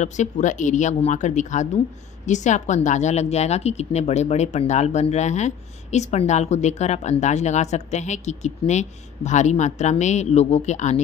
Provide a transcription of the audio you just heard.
तरफ से पूरा एरिया घुमाकर दिखा दूं, जिससे आपको अंदाज़ा लग जाएगा कि कितने बड़े बड़े पंडाल बन रहे हैं। इस पंडाल को देखकर आप अंदाज़ लगा सकते हैं कि कितने भारी मात्रा में लोगों के आने।